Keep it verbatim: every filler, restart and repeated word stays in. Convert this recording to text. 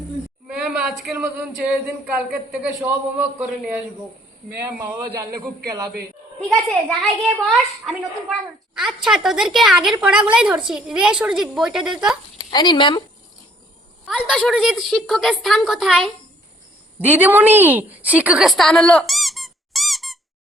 Ma'am, আজকের মতন ছেড়ে দিন, কালকের থেকে সব হোমওয়ার্ক করে নিয়ে আসবো। ম্যাম, মা বাবা জানলে খুব কেলাবে। ঠিক আছে, জায়গায় গিয়ে বস, আমি নতুন পড়া ধরছি। আচ্ছা, তোদেরকে আগের পড়াগুলাই ধরছি রে। সুরজিৎ, বইটা দে তো। এই নিন ম্যাম। বল তো সুরজিৎ, শিক্ষকের স্থান কোথায়? দিদিমণি, শিক্ষকের স্থান হলো।